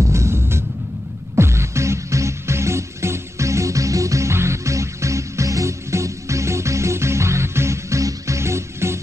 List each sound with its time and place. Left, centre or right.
0.1 s music: right